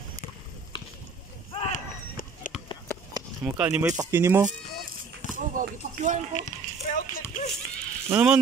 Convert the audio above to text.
Mukha ni mo ipakyo ni mo. Oh, gipakyuhan ko. Ano naman?